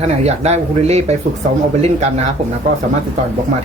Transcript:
ท่านไหนอยากได้อูคูเลเล่ไปฝึกซ้อมเอาไปเล่นกันนะครับผมนะก็สามารถติดต่อ inbox มา